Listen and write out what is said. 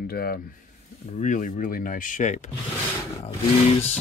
And really, really nice shape. These